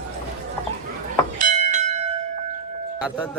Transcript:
आता.